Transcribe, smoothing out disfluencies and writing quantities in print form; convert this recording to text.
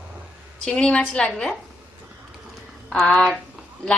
চিংড়ি মাছ লাগবে, আর।